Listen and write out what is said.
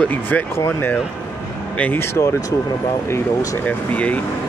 Yvette Carnell, and he started talking about ADOS and FBA.